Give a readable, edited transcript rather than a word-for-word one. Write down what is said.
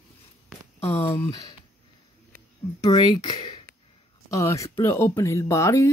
Split open his body.